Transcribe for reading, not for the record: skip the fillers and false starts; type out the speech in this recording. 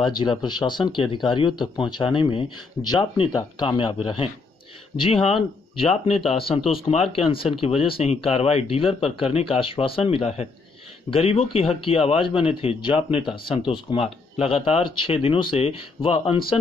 जिला प्रशासन के अधिकारियों तक पहुंचाने में जाप नेता कामयाब रहे। जी हां, जाप नेता संतोष कुमार के अनशन की वजह से ही कार्रवाई डीलर पर करने का आश्वासन मिला है। गरीबों की हक की आवाज बने थे जाप नेता संतोष कुमार। लगातार 6 दिनों से वह अनशन।